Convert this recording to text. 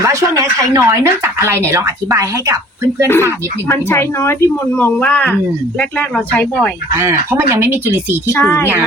ว่าช่วงนี้ใช้น้อยเนื่องจากอะไรไหนลองอธิบายให้กับเพื่อนๆทราบนิดหนึ่ง มันใช้น้อยพี่มนต์มองว่า แรก ๆ เราใช้บ่อย เพราะมันยังไม่มีจุลินทรีย์ที่พื้นไง